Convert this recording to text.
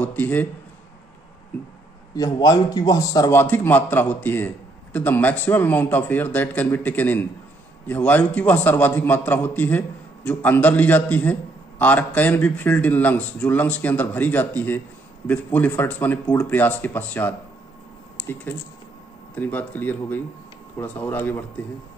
होती है, यह वायु की वह सर्वाधिक मात्रा होती है, it is the maximum amount of air that can be taken in. यह वायु की वह सर्वाधिक मात्रा होती है जो अंदर ली जाती है, or can be filled in lungs, जो लंग्स के अंदर भरी जाती है, with full efforts माने पूर्ण प्रयास के पश्चात। ठीक है, इतनी बात क्लियर हो गई। थोड़ा सा और आगे बढ़ते हैं।